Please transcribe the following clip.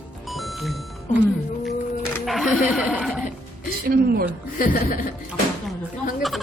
침물. 아, 벌써 마셨어?